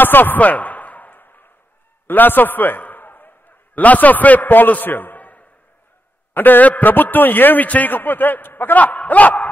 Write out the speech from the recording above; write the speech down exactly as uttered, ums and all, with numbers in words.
Laissez-faire laissez-faire laissez-faire policy అంటే అంటే ప్రభుత్వం ఏమి చేయకపోతే పక్కరా ఎలా.